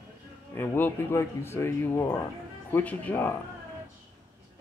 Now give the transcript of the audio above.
And wealthy like you say you are, quit your job.